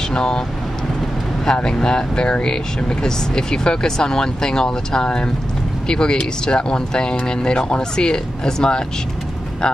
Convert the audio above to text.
Having that variation, because if you focus on one thing all the time, people get used to that one thing and they don't want to see it as much.